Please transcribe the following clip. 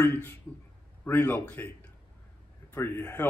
Relocate for your health.